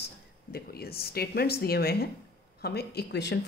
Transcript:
देखो ये स्टेटमेंट्स दिए हुए हैं, हमें इक्वेशन।